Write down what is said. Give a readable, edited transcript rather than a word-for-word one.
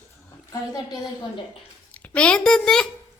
കൈ തട്ടിയതായിരിക്കും. വേഗം തിന്ന്.